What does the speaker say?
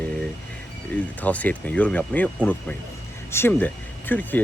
Tavsiye etmeyi, yorum yapmayı unutmayın. Şimdi Türkiye.